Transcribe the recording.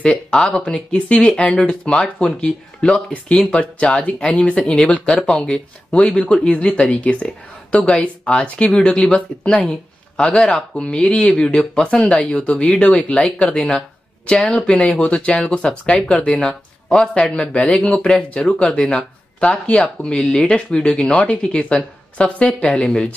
से आप अपने किसी भी एंड्रॉइड स्मार्टफोन की लॉक स्क्रीन पर charging animation enable कर पाओगे, वही बिल्कुल इजीली तरीके से। तो गाइस आज की वीडियो के लिए बस इतना ही। अगर आपको मेरी ये वीडियो पसंद आई हो तो वीडियो को एक लाइक कर देना, चैनल पे नए हो तो चैनल को सब्सक्राइब कर देना और साइड में बेल आइकन को प्रेस जरूर कर देना ताकि आपको मेरी लेटेस्ट वीडियो की नोटिफिकेशन सबसे पहले मिल जाए।